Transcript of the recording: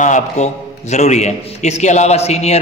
आपको ज़रूरी है। इसके अलावा सीनियर।